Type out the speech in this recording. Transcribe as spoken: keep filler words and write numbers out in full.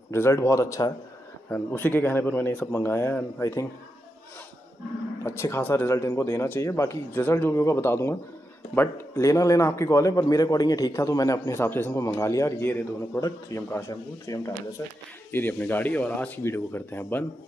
Result बहुत अच्छा है एंड उसी के कहने पर मैंने ये सब मंगाया है and I think अच्छे खासा रिजल्ट इनको देना चाहिए। बाकी रिजल्ट जो भी होगा बता दूंगा, बट लेना लेना आपकी कॉल है, पर मेरे अकॉर्डिंग ये ठीक था तो मैंने अपने हिसाब से इसको मंगा लिया। और ये रहे दोनों product, three M का shampoo, three M tablet है, ये रही अपनी गाड़ी। और आज की वीडियो को करते हैं बंद।